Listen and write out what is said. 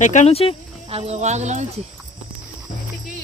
ఎక్కడ నుంచి? వాగులో నుంచి.